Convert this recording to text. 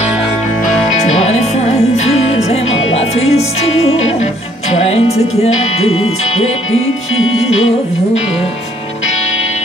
25 years and my life is still trying to get this great big hill of hope.